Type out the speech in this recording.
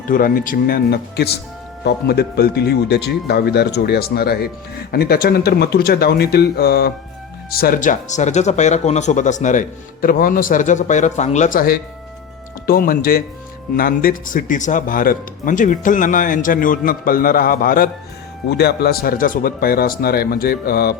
मथुर आणि चिमण्या नक्कीच टॉपमध्ये पलतील. ही उद्याची दावेदार जोडी असणार आहे. आणि त्याच्यानंतर मथुरच्या दावणीतील सर्जाचा पैरा कोणासोबत असणार आहे? तर भावांनो, सर्जाचा पैरा चांगलाच आहे, तो म्हणजे नांदेड सिटीचा भारत, म्हणजे विठ्ठल नाना यांच्या नियोजनात पळणारा हा भारत उद्या आपला सर्जासोबत पैरा असणार आहे. म्हणजे